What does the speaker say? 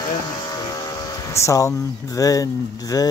Sun, wind,